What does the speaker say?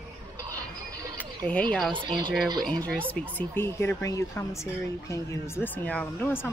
Hey, hey, y'all, it's Andrea with Andrea Speaks TV, here to bring you commentary you can use. Listen, y'all, I'm doing something.